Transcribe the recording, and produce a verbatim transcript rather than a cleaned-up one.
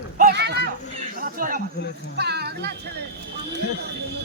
পাগলা ছেলে।